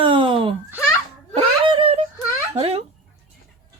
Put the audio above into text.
Ha? Are, oh.